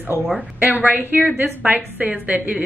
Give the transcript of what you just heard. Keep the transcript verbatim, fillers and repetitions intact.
Or. And right here, this bike says that it